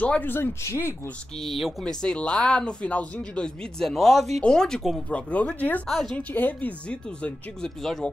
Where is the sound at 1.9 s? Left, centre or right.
Centre.